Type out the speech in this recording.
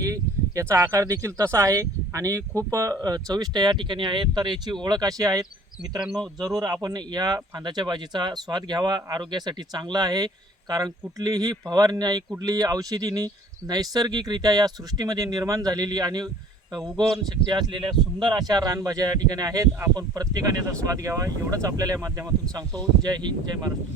याचा आकार देखील तसा आहे आणि खूप चविष्ट या ठिकाणी आहे. तर याची ओळख अशी आहे. मित्रांनो, जरूर आपण या फांदाच्या भाजीचा स्वाद घ्यावा, आरोग्यासाठी चांगला आहे. कारण कुठलीही फवारणी नाही, कुठलीही औषधी नाही, नैसर्गिकरित्या या सृष्टीमध्ये निर्माण झालेली आणि उगवण शक्ती असलेल्या सुंदर अशा रानभाज्या या ठिकाणी आहेत. आपण प्रत्येकाने याचा स्वाद घ्यावा एवढंच आपल्याला या माध्यमातून सांगतो. जय हिंद, जय महाराष्ट्र.